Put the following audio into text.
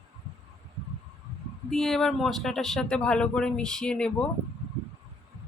দিয়ে এবার মশলাটার সাথে ভালো করে মিশিয়ে নেব।